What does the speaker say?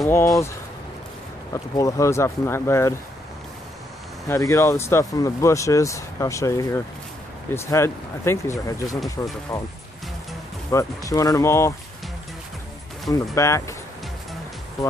Walls. Have to pull the hose out from that bed. Had to get all the stuff from the bushes. I'll show you here. These I think these are hedges, I'm not sure what they're called. But she wanted them all from the back. Pull